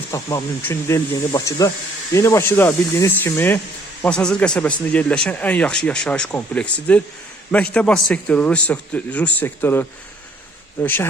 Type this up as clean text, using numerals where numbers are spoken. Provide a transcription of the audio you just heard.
Tapmaq mümkün deyil Yeni Bakıda. Yeni Bakıda bildiyiniz kimi Masazır qəsəbəsində yerləşən ən yaxşı yaşayış kompleksidir. Məktəb az sektoru, Rus sektoru, şəhər.